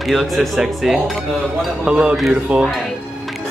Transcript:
You look so sexy. Hello, beautiful.